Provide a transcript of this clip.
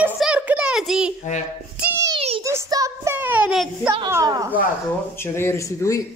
Mr. Crazy! Sì, ti sta bene, no! Rubato, ce l'hai restituì.